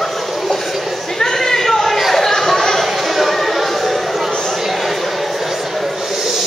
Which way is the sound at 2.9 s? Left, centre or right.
Centre.